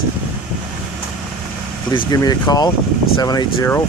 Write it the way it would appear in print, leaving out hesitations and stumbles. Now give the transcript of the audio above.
Please give me a call, 780.